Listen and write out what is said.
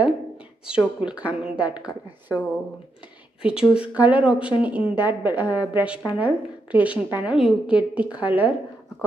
stroke will come in that color. So if you choose color option in that brush panel, creation panel, you get the color.